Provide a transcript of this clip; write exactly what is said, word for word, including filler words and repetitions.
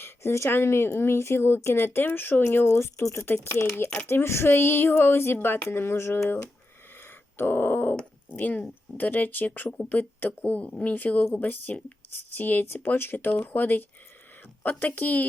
Звичайно, мініфігурки не тим, що у нього ось тут таке є, а тим, що його розібрати неможливо. То він, до речі, якщо купити таку мініфігурку без цієї цепочки, то виходить отакий.